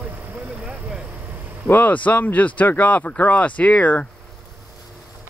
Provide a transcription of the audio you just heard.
Whoa, something just took off across here.